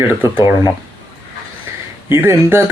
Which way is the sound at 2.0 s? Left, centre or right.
Right.